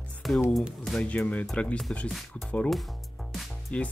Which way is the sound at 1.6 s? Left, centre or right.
Centre.